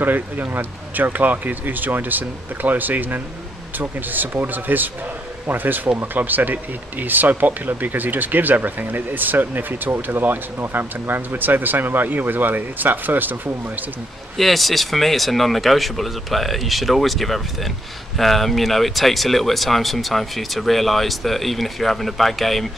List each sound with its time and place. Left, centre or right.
0.0 s speech: right
14.3 s speech: centre